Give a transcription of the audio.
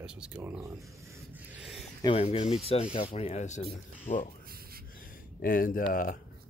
That's what's going on. Anyway, I'm going to meet Southern California Edison. Whoa. And